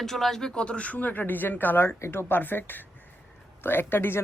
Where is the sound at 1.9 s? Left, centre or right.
Left.